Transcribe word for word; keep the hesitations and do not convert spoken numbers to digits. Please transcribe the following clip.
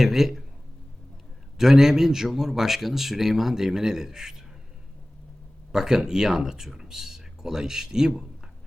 Evi dönemin Cumhurbaşkanı Süleyman Demirel'e düştü. Bakın iyi anlatıyorum size. Kolay iş değil bunlar.